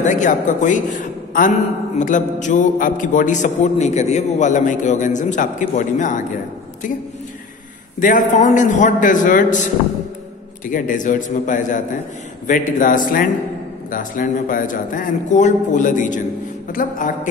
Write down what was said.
है कि आपका कोई मतलब जो आपकी बॉडी सपोर्ट नहीं कर रही है वो वाला माइक्रो ऑर्गेनिजम्स आपकी बॉडी में आ गया है, ठीक है। They are found in hot deserts, ठीक है, डेजर्ट्स में पाए जाते हैं, wait grassland, grassland में पाए जाते हैं, and cold polar region, मतलब आर्कटिक।